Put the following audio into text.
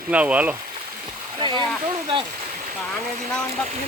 ના, હાલો. એમ થોડું થાય. આને નાવાનું બાકી.